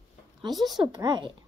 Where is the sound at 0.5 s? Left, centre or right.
Centre.